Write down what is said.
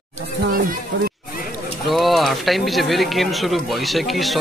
र half time पछि फेरि game सुरु भइसकिसक्यो।